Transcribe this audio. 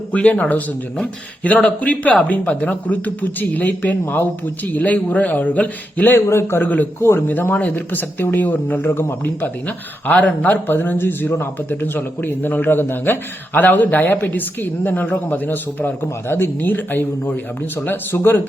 குள்ளே நடவு செஞ்சிடணும். இதனோட குறிப்பு அப்படின்னு பார்த்தீங்கன்னா குருத்து பூச்சி, இலைப்பேன், மாவு பூச்சி, இலை உர அழுகல், இலை உர கருகளுக்கு ஒரு மிதமான எதிர்ப்பு சக்தியுடைய ஒரு நெல் ரகம் அப்படின்னு பார்த்தீங்கன்னா RNR 15048 சொல்லக்கூடிய இந்த நெல் ரகம் தாங்க. அதாவது டயபெட்டிஸ்க்கு இந்த நெல் ரகம் பார்த்தீங்கன்னா சூப்பரா இருக்கும். அதாவது நீர் அழிவு நோய் அப்படின்னு சொல்ல சுகருக்கு.